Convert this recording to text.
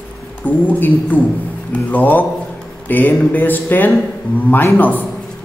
2 into log 10 base 10 minus।